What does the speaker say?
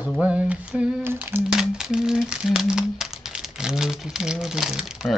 Away. All right.